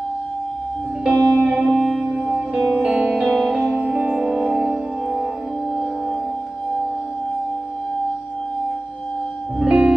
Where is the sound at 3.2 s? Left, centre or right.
Centre.